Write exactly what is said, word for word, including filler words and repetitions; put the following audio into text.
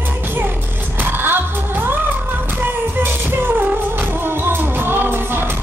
I put all my faith in you.